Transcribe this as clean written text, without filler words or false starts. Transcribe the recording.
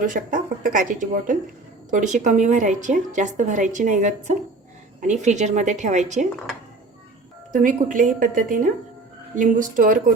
शकता. फक्त काचेची बॉटल थोडीशी कमी भरायची आहे, जास्त भरायची नाही गच्च, आणि फ्रीजरमध्ये ठेवायची आहे. तुम्ही कुठल्याही पद्धतीनं लिंबू स्टोअर करू.